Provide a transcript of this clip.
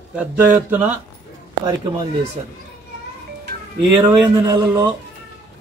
పెద్ద ఎత్తున కార్యక్రమాలు చేశారు. ఈ 28 నెలల్లో.